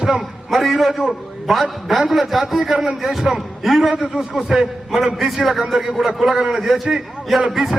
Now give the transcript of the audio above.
మరి ఈ రోజు బ్యాంకుల జాతీయకరణం చేసినాం. ఈ రోజు చూసుకొస్తే మనం బీసీలకు అందరికీ కూడా కులగణన చేసి ఇవాళ బీసీ.